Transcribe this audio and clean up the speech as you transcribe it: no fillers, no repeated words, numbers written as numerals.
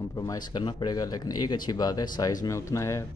Compromise करना पड़ेगा, लेकिन एक अच्छी बात है, साइज़ में उतना है।